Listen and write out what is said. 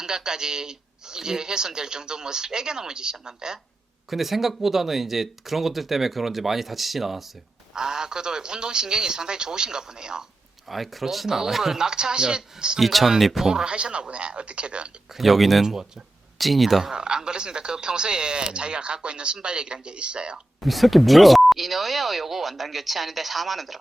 장갑까지 이게 훼손될 정도면 세게 넘어지셨는데. 근데 생각보다는 이제 그런 것들 때문에 그런지 많이 다치진 않았어요. 아, 그래도 운동신경이 상당히 좋으신가 보네요. 아이, 그렇진 않아요. 보호를 낙차하실 순간 이천 리폼. 보호를 하셨나 보네. 어떻게든. 여기는 그냥 운이 좋았죠. 찐이다. 아유, 안 그렇습니다. 그 평소에 자기가 갖고 있는 순발력이란 게 있어요. 이 새끼 뭐야? 이너웨어 요거 원단 교체하는데 4만 원 들어가.